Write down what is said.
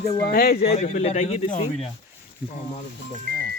এই যে প্লেট এগিয়ে দিছি।